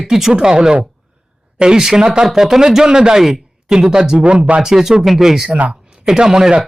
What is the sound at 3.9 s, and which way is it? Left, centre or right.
Speech, centre.